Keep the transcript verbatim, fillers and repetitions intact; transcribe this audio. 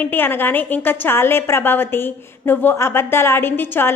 ఏంటి అనగానే, ఇంకా చాలే ప్రభావతి, నువ్వు అబద్ధాలు ఆడింది చాలు.